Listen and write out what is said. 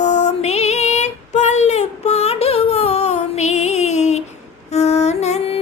பல்லு பாடுவோமே. ஆனந்த.